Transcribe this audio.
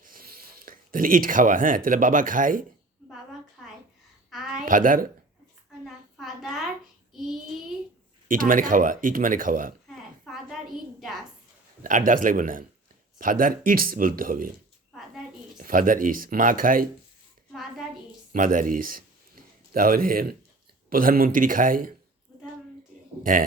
তাহলে ইট খাওয়া, হ্যাঁ। তাহলে বাবা খায়। বাবা খায়। I father. না, ফাদার ই। ইট মানে খাওয়া, ইট মানে খাওয়া। হ্যাঁ, father eat does. আর ডাস লাগবে না, ফাদার it's বলতে হবে। Father eats. Father eats. মা খায়। Mother eats. Mother eats. তাহলে প্রধানমন্ত্রী খায়। প্রধানমন্ত্রী। হ্যাঁ।